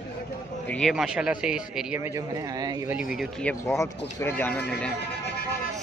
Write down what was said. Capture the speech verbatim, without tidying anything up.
ये माशाल्लाह से इस एरिया में जो मैंने आया है, ये वाली वीडियो की है, बहुत खूबसूरत जानवर मिले हैं।